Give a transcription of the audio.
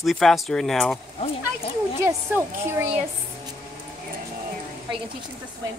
Faster now. Oh, yeah. Are you just so curious? Are you going to teach him to swim?